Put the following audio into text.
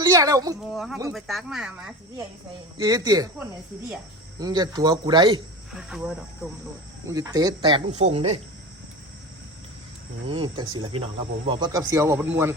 เลียแล้วมึง บ่เฮาก็ไปตักมาหมาสิเลียอยู่ไส อีเตี้ย คนเนี่ยสิเลีย มึงอย่าตัวกูได้ ไม่ตัวดอกต้มโลด มึงจะเตะแตกมึงฟงเด้ จังสิละพี่น้องครับผมบอกว่ากับเสียวบอกมันมวน